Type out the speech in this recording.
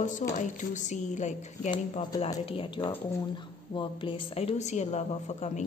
Also, I do see like getting popularity at your own workplace. I do see a love offer coming.